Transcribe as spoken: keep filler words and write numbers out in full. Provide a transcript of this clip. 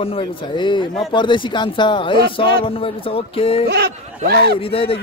भन्नुभएको छ। ए म परदेशी कान्छा है सर भन्नुभएको छ। ओके, मलाई हृदयदेखि।